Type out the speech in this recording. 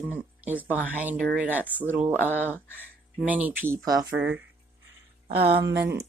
Is behind her. That's little mini pea puffer. And